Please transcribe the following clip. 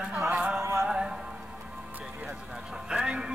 Okay, he has an actual.